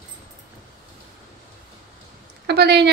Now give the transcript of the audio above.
അപ്പോൾ അതേ.